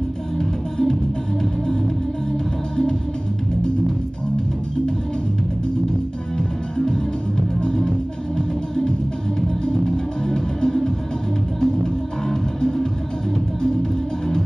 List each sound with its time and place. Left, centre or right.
0.4 s music: centre
6.3 s music: centre
10.2 s music: centre